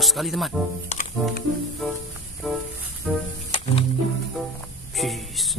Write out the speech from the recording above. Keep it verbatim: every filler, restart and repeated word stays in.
Sekali teman. Peace.